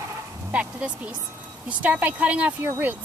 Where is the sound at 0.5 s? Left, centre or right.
Centre.